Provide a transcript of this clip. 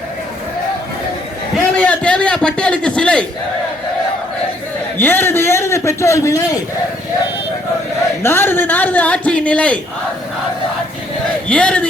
தேவையா தேவையா பட்டேலுக்கு சிலை? ஏறுது ஏறுது பெட்ரோல் விலை, நாறுது நாறுது ஆட்சியின் நிலை, ஏறுது.